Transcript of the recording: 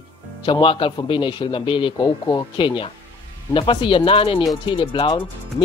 Cha mwaka 2022 kwa huko Kenya. Nafasi ya nane ni Otile Brown.